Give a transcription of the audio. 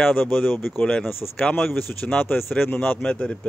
Да бъде обиколена с камък. Височината е средно над 1,50